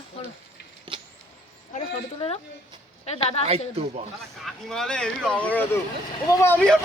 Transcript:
আরে ফটো তুলে নাও। আরে দাদা আসছে। ও বাবা, আমি।